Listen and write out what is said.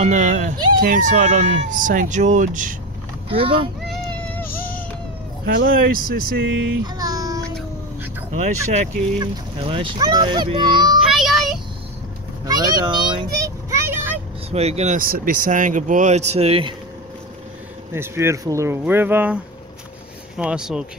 On the campsite on St. George River. Hello, Sissy. Hello. Hello, Shaki. Hello, Shakobi. Hello. Hello, darling. Hello. So we're going to be saying goodbye to this beautiful little river. Nice little